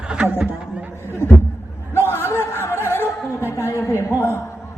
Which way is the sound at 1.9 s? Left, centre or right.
Left.